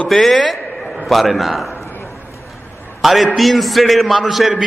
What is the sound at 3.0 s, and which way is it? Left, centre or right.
A man's voice, centre.